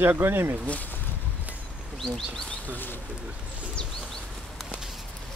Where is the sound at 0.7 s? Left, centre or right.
Left.